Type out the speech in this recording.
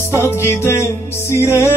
Հաստատ գիտեմ սիրել։